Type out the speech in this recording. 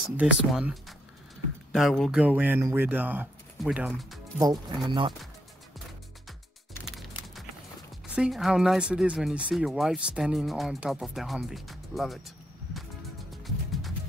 This one that will go in with a bolt and a nut. See how nice it is when you see your wife standing on top of the Humvee. Love it.